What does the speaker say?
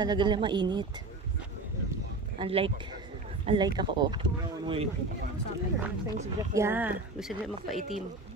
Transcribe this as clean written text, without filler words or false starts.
Talaga na mainit. Unlike ako, oh. Yeah, gusto nila magpaitim.